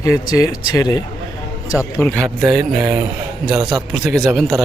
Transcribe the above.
ছেড়ে চাঁদপুর ঘাট দেয়, যারা চাঁদপুর থেকে যাবেন তারা।